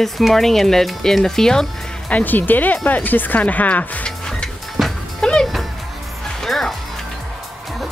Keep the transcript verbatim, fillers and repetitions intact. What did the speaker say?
This morning in the in the field, and she did it, but just kind of half. Come on, girl.